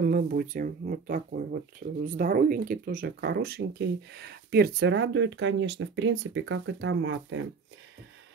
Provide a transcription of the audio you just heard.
Мы будем. Вот такой вот здоровенький, тоже хорошенький. Перцы радуют, конечно, в принципе, как и томаты.